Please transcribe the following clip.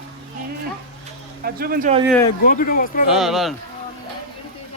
అది చూపించు, అది గోపిక వస్త్రం. రా.